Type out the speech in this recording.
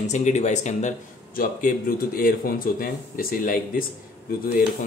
Samsung के device के अंदर जो आपके ब्लूटूथ एयरफोन्स होते हैं, जैसे like this Bluetooth earphone.